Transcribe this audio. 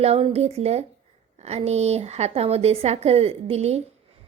लावून घेतलं आणि हातामध्ये साखर दिली.